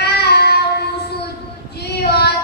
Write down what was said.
سجرت.